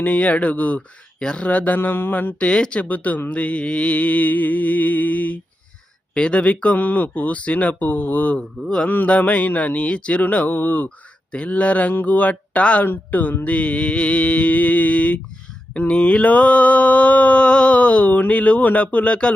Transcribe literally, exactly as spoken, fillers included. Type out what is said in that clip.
అడుగు ఎర్రదనం అంటే చెబుతుంది. పెదవి కొమ్ము పూసిన పువ్వు, అందమైన నీ చిరునవ్వు, తెల్ల రంగు అట్టా ఉంటుంది. నీలో నిలువున పులకలు.